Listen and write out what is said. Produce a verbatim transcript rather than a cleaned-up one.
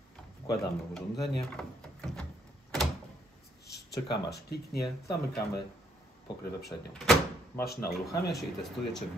Wkładamy urządzenie. Czekamy, aż kliknie, zamykamy pokrywę przednią. Maszyna uruchamia się i testuje, czy